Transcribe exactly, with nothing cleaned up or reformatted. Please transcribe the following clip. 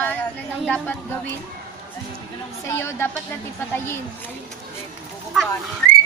Na nang dapat gawin sa'yo, dapat natin patayin.